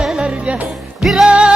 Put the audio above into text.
Bir.